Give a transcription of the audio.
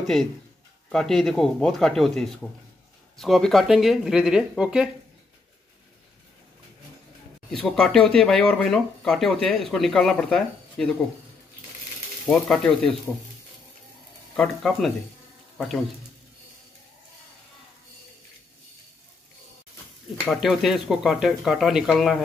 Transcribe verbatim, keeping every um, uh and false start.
होते हैं कांटे, देखो बहुत कांटे होते हैं इसको। इसको अभी काटेंगे धीरे धीरे, ओके। इसको कांटे होते हैं भाई और बहनों, कांटे होते हैं, इसको निकालना पड़ता है। ये देखो बहुत कांटे होते हैं, इसको काट काटना दे कांटे होते कांटे होते हैं, इसको कांटे कांटा निकालना है।